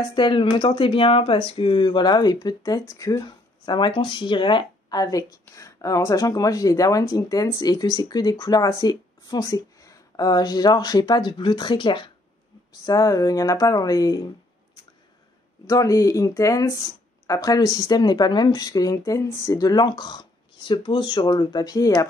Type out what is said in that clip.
Pastel me tentait bien parce que voilà, et peut-être que ça me réconcilierait avec. En sachant que moi j'ai des Derwent Inktense et que c'est que des couleurs assez foncées. J'ai genre, j'ai pas de bleu très clair. Ça, il n'y en a pas dans les Inktense. Après, le système n'est pas le même puisque les Inktense, c'est de l'encre qui se pose sur le papier et après.